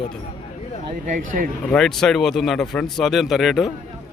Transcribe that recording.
పోతుంది? అది right side. Right side పోతుందంట friends. అదెంత రేటు?